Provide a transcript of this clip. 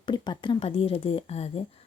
எப்படி பத்திரம் பதிகிறது, அதாவது.